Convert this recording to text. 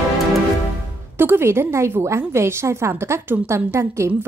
Thưa quý vị, đến nay vụ án về sai phạm tại các trung tâm đăng kiểm.